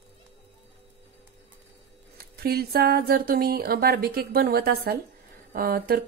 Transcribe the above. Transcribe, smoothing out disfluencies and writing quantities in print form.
फ्रिलचा जर तुम्ही Barbie cake बनवत असाल तर.